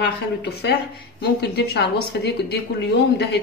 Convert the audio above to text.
خل التفاح. ممكن تمشي على الوصفة دي كل يوم، ده.